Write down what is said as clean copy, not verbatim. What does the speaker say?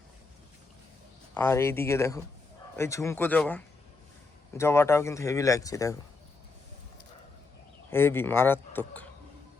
আর এইদিকে দেখো এই ঝুমকো জবা, জবাটাও কিন্তু হেভি লাগছে, দেখো হেভি মারাত্মক।